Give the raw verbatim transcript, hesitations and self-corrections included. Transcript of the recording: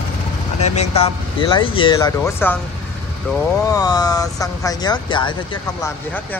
Anh em yên tâm, chỉ lấy về là đổ xăng, đổ xăng thay nhớt chạy thôi chứ không làm gì hết nha.